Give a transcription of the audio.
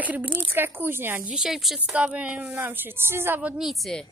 Rybnicka Kuźnia. Dzisiaj przedstawią nam się trzy zawodnicy.